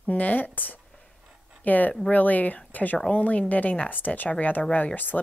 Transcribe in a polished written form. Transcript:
knit, it really, because you're only knitting that stitch every other row, you're